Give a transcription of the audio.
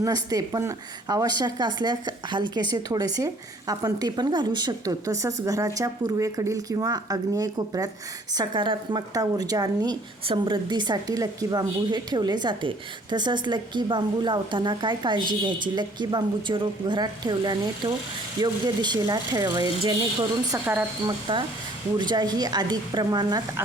नसते, पण आवश्यक असल्यास हलकेसे थोडेसे आपण ते पण घालू शकतो. तसंच घराच्या पूर्वेकडील किंवा आग्नेय कोपऱ्यात सकारात्मकता, ऊर्जा आणि समृद्धीसाठी लक्की बांबू हे ठेवले जाते. तसंच लक्की बांबू लावताना काय काळजी घ्यायची? लक्की बांबूचे रोप घरात ठेवल्याने तो योग्य दिशेला ठेवावे, जेणेकरून सकारात्मकता, ऊर्जा ही अधिक प्रमाणात.